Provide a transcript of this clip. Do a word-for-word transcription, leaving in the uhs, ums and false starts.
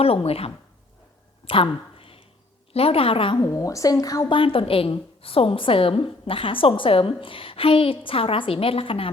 ลงมือทำ ทำ แล้วดาวราหูซึ่งเข้าบ้านตนเองส่งเสริมนะคะส่งเสริมให้ชาวราศีเมษลัคนา